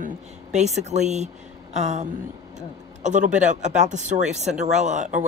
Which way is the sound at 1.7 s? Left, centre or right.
Right.